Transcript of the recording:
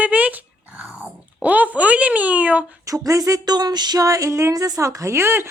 Bebek? Of, öyle mi yiyor? Çok lezzetli olmuş ya. Ellerinize sağlık. Hayır.